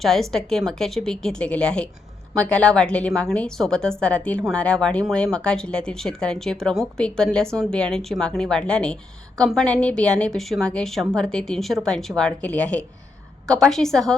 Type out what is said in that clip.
40% मक्याचे पीक घेतले गेले आहे. मक्याला वाढलेली मागणी सोबतच दरातील होणाऱ्या वाढीमुळे मका जिल्ह्यातील शेतकऱ्यांचे प्रमुख पीक बनले असून बियाण्यांची मागणी वाढल्याने कंपन्यांनी बियाणे पिशवीमागे 100 ते 300 रुपयांची वाढ केली आहे. कपाशीसह.